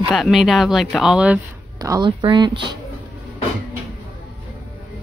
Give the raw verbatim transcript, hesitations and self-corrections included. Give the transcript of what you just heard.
That made out of like the olive, the olive branch.